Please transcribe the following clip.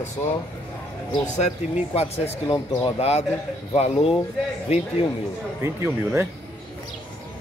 Só, com 7.400 km rodado, valor 21 mil. 21 mil, né?